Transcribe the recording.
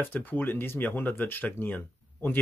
Pool in diesem Jahrhundert wird stagnieren. Und